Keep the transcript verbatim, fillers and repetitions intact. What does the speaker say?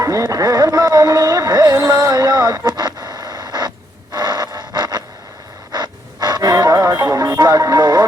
নিভে না নিভে না আগুন, আগুন লাগলো।